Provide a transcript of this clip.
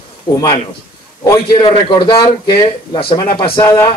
Humanos. Hoy quiero recordar que la semana pasada